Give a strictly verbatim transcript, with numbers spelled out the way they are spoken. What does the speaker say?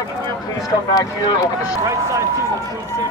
You please come back here over the right side too. Let's go.